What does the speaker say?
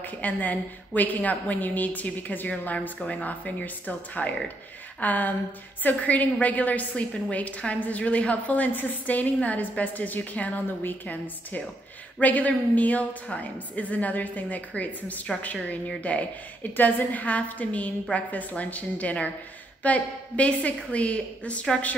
And then waking up when you need to because your alarm's going off and you're still tired. So creating regular sleep and wake times is really helpful, and sustaining that as best as you can on the weekends too. Regular meal times is another thing that creates some structure in your day. It doesn't have to mean breakfast, lunch, and dinner, but basically the structure.